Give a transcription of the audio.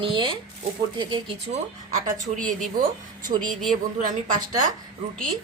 নিয়ে উপর থেকে কিছু আটা ছড়িয়ে দিব। ছড়িয়ে দিয়ে বন্ধুরা আমি 5টা রুটি।